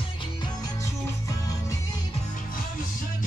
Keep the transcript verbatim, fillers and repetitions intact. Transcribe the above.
You know that you'll find me. I'm a sucker.